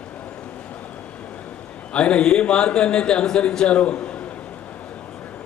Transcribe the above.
ఆయన ఏ మార్గాన్ని అయితే అనుసరించారో.